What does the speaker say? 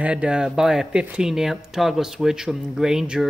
I had to buy a 15 amp toggle switch from Grainger.